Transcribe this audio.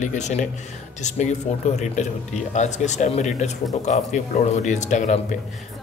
Application है जिसमें कि फ़ोटो रिटच होती है। आज के इस टाइम में रिटच फ़ोटो काफ़ी अपलोड हो रही है इंस्टाग्राम पे।